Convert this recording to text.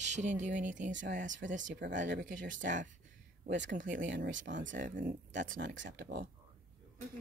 She didn't do anything, so I asked for the supervisor because your staff was completely unresponsive, and that's not acceptable. Okay.